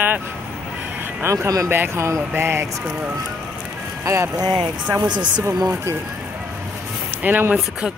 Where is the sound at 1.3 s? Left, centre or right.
Right.